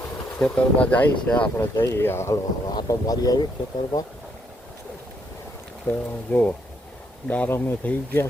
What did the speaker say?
ખેતરમાં જાય છે, આપણે જઈએ. હાલો, હવે આટો મારી આવી ખેતરમાં. તો જુઓ, દારમે થઈ ગયા.